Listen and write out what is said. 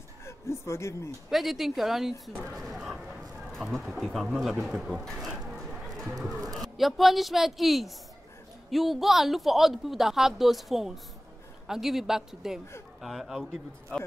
Please forgive me. Where do you think you're running to? I'm not a thief. I'm not loving people. Your punishment is you will go and look for all the people that have those phones and give it back to them. I will give it.